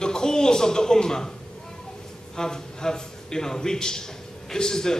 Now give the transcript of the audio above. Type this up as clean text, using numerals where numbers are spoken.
The calls of the Ummah have reached. This is the